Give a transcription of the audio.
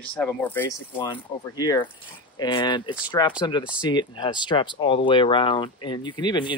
Just have a more basic one over here, and it straps under the seat and has straps all the way around, and you can even, you